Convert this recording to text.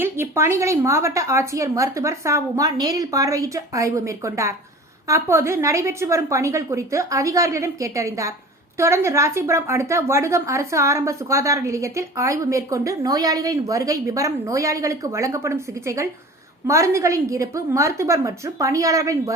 இப்பணிகளை மாவட்ட ஆட்சியர் மருத்துவர் ச. உமா நேரில் பார்வையிட்டு ஆய்வு மேற்கொண்டார். அப்போது நடைபெற்று வரும் பணிகள் குறித்து அதிகாரிகளிடம் கேட்டறிந்தார். தொடர்ந்து ராசிபுரம் அடுத்த வடுகம் அரசு ஆரம்ப சுகாதார நிலையத்தில் ஆய்வு மேற்கொண்டு நோயாளிகளின் வருகை விவரம், நோயாளிகளுக்கு வழங்கப்படும் சிகிச்சைகள், மருந்துகளின் இருப்பு, மருத்துவர் மற்றும் பணியாளர்களின்